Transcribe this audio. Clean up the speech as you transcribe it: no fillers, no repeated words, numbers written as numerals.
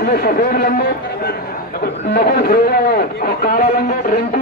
सफेद लंगोट नकुल फिरोजाबाद और काला लंगोट रिंकू।